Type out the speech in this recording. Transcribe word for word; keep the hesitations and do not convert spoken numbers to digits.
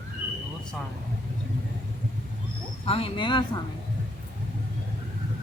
ఎవరు స్వామి? స్వామి, మేమే స్వామి.